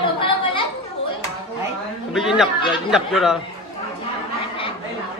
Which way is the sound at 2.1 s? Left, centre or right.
Centre.